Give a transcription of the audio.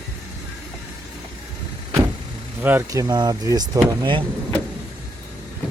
Дверки на дві сторони.